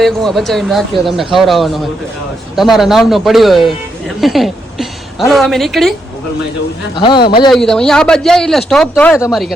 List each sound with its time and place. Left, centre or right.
0.0 s a woman's voice: centre
6.9 s a man's voice: centre
7.5 s speech: centre